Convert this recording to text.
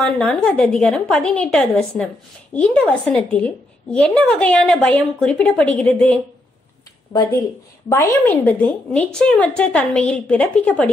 4வது அதிகாரம் 18வது வசனம். இந்த வசனத்தில் என்ன வகையான பயம் குறிப்பிடப்படுகிறது? பதில்: பயம் என்பது நிச்சயமற்ற தன்மையில் பிறப்பிக்கப்படுகிறது.